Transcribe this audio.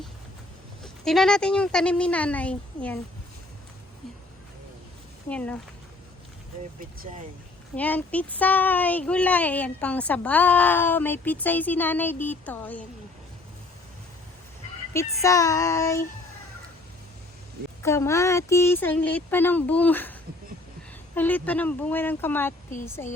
Tingnan natin yung tanim ni nanay. Yan. Yan o. Eh, pitsay. Yan, pitsay, gulay. Ayan, pang sabaw. May pitsay si nanay dito. Ayan. Pitsay. Kamatis. Ang liit pa ng bunga. Ang liit pa ng bunga ng kamatis. Ayan.